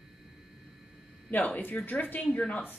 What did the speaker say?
No, if you're drifting, you're not